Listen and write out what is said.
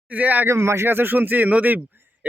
যে আগে মাসের কাছে শুনছি নদী।